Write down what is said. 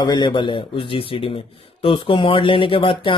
Available है उस GCD में। तो उसको मॉड लेने के बाद क्या